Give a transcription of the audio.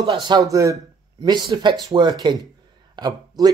That's how the mist effect's working. I've